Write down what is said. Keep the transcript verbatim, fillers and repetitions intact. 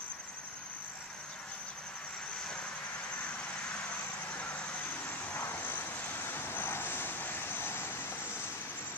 (no speech)